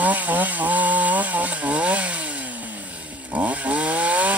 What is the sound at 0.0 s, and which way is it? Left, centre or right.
Chainsaw, right.